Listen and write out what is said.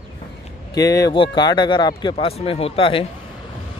कि वो कार्ड अगर आपके पास में होता है।